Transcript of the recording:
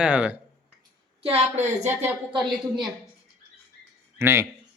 હવે. કે આપણે જ્યાંથી આ કુકર લીધું ત્યાં. નહીં.